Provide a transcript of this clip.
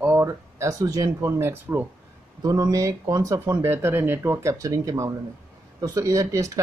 और Asus ZenFone Max Pro दोनों में कौन सा फ़ोन बेहतर है नेटवर्क कैप्चरिंग के मामले में। दोस्तों ये टेस्ट।